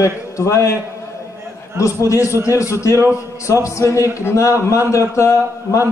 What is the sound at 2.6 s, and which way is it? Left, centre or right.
A man's voice, left.